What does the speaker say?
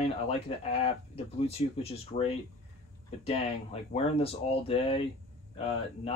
I like the app, the Bluetooth, which is great, but dang, like wearing this all day, not